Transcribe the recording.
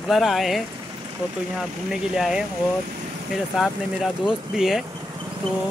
दोबारा आए हैं और तो यहाँ घूमने के लिए आए हैं और मेरे साथ में मेरा दोस्त भी है। तो।